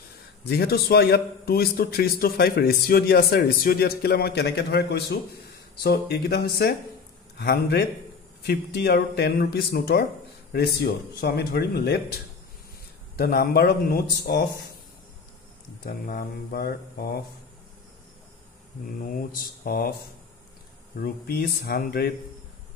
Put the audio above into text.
যিহেতু চোৱা, ইয়াত 2:3:5 ratio দিয়া আছে। ৰেচিঅ' দিয়া থাকিলে মই কেনেকৈ ধৰে কৈছোঁ। চ' এইকেইটা হৈছে 100, 50 আৰু 10 ৰুপিজ নোটৰ ৰেচিঅ'। চ' আমি ধৰিম, let the number of notes of ₹100.